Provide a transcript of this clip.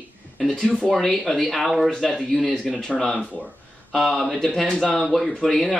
And the 2, 4, and 8 are the hours that the unit is going to turn on for. It depends on what you're putting in there.